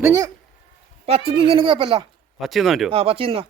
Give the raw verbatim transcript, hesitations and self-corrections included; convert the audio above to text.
ഇതിന് പച്ച തിന്നതിന് കുഴപ്പമില്ല. പച്ച തിന്നാൻ പറ്റുമോ? ആ, പച്ച തിന്നാ.